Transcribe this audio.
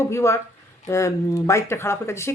Viewer, বাইকটা খারাপ হয়ে গেছে।